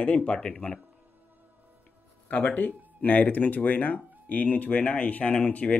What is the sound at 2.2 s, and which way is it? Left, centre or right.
Speech, left.